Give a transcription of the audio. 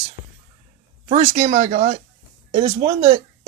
First game I got, it is one that